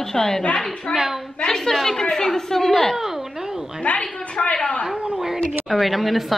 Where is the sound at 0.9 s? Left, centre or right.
Centre.